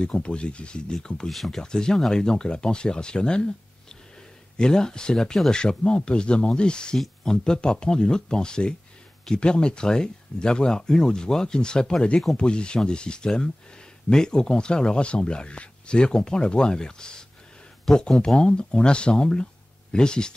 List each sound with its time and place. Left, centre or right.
0.0 s speech: left; by 1.6 s centre
1.6 s speech: centre
4.6 s speech: centre